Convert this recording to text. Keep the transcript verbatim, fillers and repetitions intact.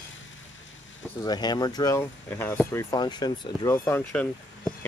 This is a hammer drill. It has three functions: a drill function,